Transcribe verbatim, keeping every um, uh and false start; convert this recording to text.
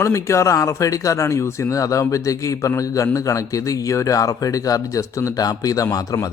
നമ്മൾ മിക്കവാറും R F I D കാർഡാണ് യൂസ് ചെയ്യുന്നത്. അതാകുമ്പോഴത്തേക്ക് ഈ പറഞ്ഞ ഗണ്ണ് കണക്ട് ചെയ്ത് ഈ ഒരു R F I D card just ഒന്ന് ടാപ്പ് ചെയ്താൽ മാത്രം മതി.